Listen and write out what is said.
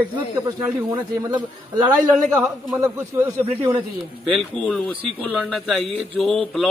व्यक्तित्व का पर्सनालिटी होना चाहिए, मतलब लड़ाई लड़ने का मतलब कुछ उस एबिलिटी होना चाहिए। बिल्कुल उसी को लड़ना चाहिए जो।